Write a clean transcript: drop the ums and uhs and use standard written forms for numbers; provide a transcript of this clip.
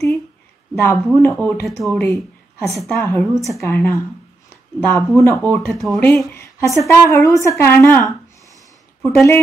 दाबून ओठ थोडे हसता हळूच कान्हा, दाबून ओठ थोडे हसता हळूच कान्हा, फुटले.